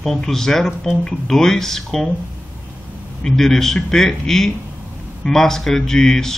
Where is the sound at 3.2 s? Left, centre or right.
Centre.